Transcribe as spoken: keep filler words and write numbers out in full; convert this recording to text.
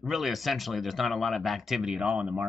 Really, essentially, there's not a lot of activity at all in the market.